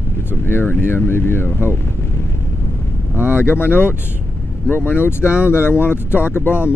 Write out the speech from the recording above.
Get some air in here, maybe it'll help. I got my notes, wrote my notes down that I wanted to talk about on the